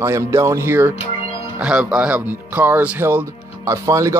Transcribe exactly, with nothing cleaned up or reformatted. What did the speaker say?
I am down here. I have I have cars held. I finally got